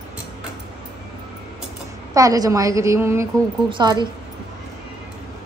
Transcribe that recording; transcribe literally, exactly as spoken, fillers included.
पहले जमाई करी मम्मी खूब खूब सारी।